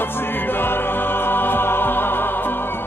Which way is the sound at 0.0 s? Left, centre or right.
Left.